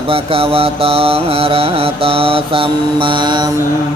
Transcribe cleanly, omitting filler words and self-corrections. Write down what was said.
Bhagavato arahato sammā.